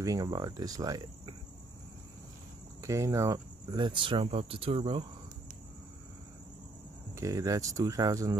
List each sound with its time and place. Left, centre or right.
0.0 s speech: centre
2.8 s speech: centre
7.2 s speech: centre